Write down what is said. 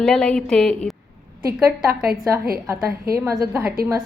आपल्याला इथे तिखट टाकायचं आहे. आता हे माझं घाटी.